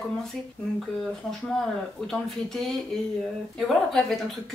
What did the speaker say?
Commencé. Donc franchement, autant le fêter et voilà, après faites un truc.